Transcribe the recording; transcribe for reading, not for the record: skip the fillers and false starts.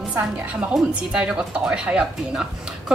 身嘅，係咪好唔似擠咗個袋喺入邊啊？佢